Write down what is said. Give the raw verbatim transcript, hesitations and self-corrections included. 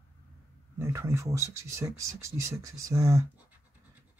No twenty-four, sixty-six, sixty-six is there.